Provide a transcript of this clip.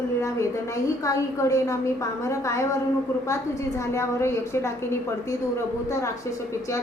लीळा वेदनाही काही कळेना. मी पामर काय वर्णू कृपा तुझी झाल्यावर. यक्ष डाकिनी पडती दूर भूत राक्षस पिशाच.